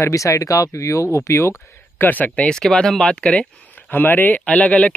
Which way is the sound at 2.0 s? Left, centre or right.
Left.